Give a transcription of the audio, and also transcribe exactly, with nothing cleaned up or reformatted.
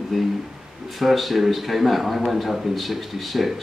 The first series came out, I went up in sixty-six.